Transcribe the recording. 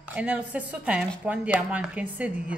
E nello stesso tempo andiamo anche a inserire.